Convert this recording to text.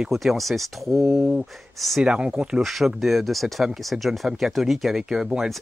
Les côtés ancestraux, c'est la rencontre, le choc de cette femme, cette jeune femme catholique avec, bon, elle,